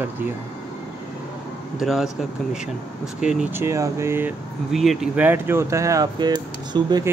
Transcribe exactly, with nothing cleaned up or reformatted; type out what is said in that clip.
कर दिया है दराज का कमीशन। उसके नीचे आ गए V A T, VAT जो होता है आपके सूबे के।